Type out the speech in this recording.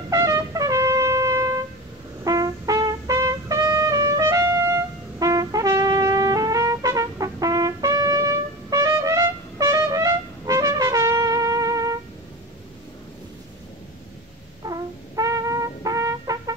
(no speech)